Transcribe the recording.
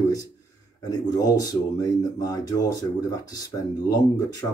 it, and it would also mean that my daughter would have had to spend longer travelling.